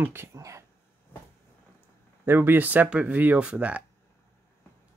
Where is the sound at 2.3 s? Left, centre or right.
Right.